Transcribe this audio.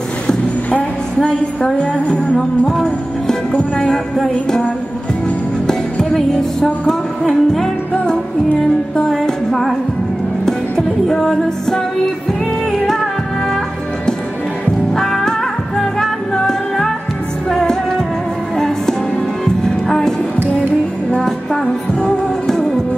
Es la historia de un amor como no hay otra igual, que me hizo comprender todo bien, todo el mal, que le dio luz a mi vida, apagando las velas. Ay, qué vida tan oscura.